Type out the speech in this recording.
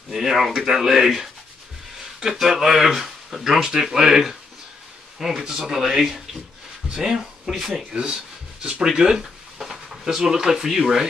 Yeah, I'll get that leg. Get that leg. That drumstick leg. I'm gonna get this other leg. Sam, what do you think? Is this pretty good? This is what it looked like for you, right?